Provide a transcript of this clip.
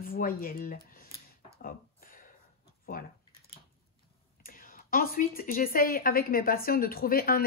Voyelle. Hop, voilà. Ensuite, j'essaye avec mes patients de trouver un